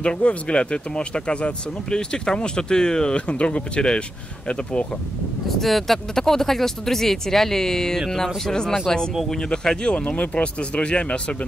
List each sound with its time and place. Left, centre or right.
0.0 s speech: left
5.6 s speech: centre; by 11.3 s left